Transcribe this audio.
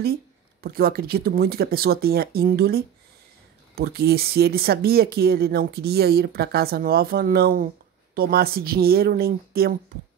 Porque eu acredito muito que a pessoa tenha índole, porque se ele sabia que ele não queria ir para casa nova, não tomasse dinheiro nem tempo.